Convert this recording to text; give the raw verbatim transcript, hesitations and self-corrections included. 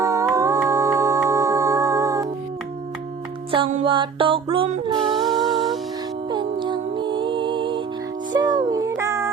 จังหวะตกหลุมรักเป็นอย่างนี้เสี้ยววินา